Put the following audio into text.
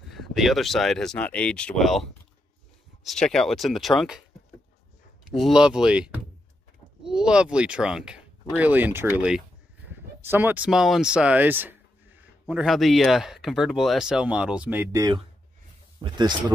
The other side has not aged well. Let's check out what's in the trunk. Lovely, lovely trunk, really and truly. Somewhat small in size. Wonder how the convertible SL models may do with this little